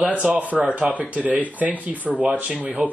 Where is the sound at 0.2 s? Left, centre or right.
Right.